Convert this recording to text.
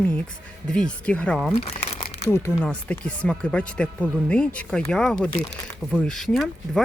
Мікс 200 грам. Тут у нас такі смаки, бачите, як полуничка, ягоди, вишня.